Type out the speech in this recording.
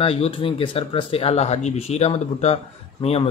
Youth wing के सरपरस्त आला हाजी बशीर अहमद भुट्टा, मियाँ।